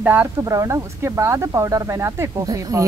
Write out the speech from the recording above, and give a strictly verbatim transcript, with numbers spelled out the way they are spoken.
Dark brown, उसके बाद powder बनाते कॉफी।